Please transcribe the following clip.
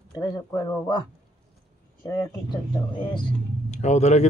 Tres okwel wawa. Dore ki to es. Dore.